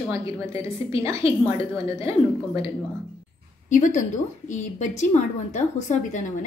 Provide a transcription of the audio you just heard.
ವಾಗಿರುವಂಥ ರೆಸಿಪಿನ ಹೇಗೆ ಮಾಡೋದು ಅನ್ನೋದನ್ನು ನೋಡ್ಕೊಂಬರೋಣ. ಇವತ್ತೊಂದು ಈ ಬಜ್ಜಿ ಮಾಡುವಂಥ ಹೊಸ ವಿಧಾನವನ್ನು.